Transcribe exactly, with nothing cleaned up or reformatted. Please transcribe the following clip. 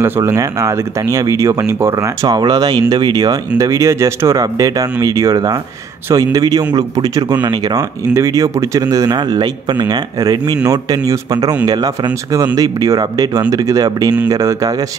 சொல்லுங்கள், நான் அதுக்கு தனியாக வீடியோ பண்ணி போடுறேன். ஸோ அவ்வளோதான் இந்த வீடியோ. இந்த வீடியோ ஜஸ்ட் ஒரு அப்டேட்டான வீடியோ தான். ஸோ இந்த வீடியோ உங்களுக்கு பிடிச்சிருக்கும்னு நினைக்கிறோம். இந்த வீடியோ பிடிச்சிருந்ததுன்னா லைக் பண்ணுங்கள். Redmi note ten use பண்ணுற உங்கள் எல்லா ஃப்ரெண்ட்ஸுக்கும் வந்து இப்படி ஒரு அப்டேட் வந்திருக்குது அப்படிங்கிறதுக்காக.